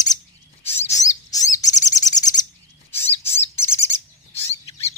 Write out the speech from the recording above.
(no speech)